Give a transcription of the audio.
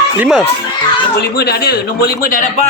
Lima. Nombor 5 dah ada. Nombor 5 dah dapat.